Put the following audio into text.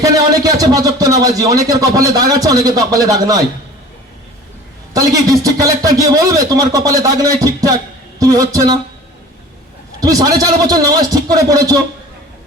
এখানে অনেকে আছে পাঁচ ওয়াক্ত নামাজি, অনেকের কপালে দাগ আছে, অনেকের কপালে দাগ নাই। তাহলে কি ডিস্ট্রিক্ট কালেক্টর গিয়ে বলবে তোমার কপালে দাগ নাই, ঠিকঠাক তুমি হচ্ছে না? তুমি 4.5 বছর নামাজ ঠিক করে পড়েছো।